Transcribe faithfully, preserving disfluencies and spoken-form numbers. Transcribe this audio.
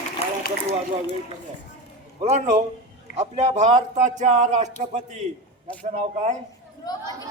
टाळ्या कमी वाजवा, वेळ कमी आहे. मुलांनो, आपल्या भारताच्या राष्ट्रपती यांचं नाव काय?